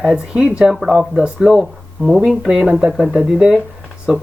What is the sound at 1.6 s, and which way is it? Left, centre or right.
Speech, centre.